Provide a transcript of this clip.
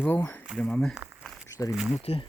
Ile mamy? 4 minuty.